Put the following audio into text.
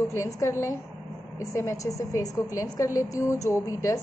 Cleanse कर लें। इससे मैं अच्छे से फेस को क्लेंस कर लेती हूँ। जो भी डस्ट।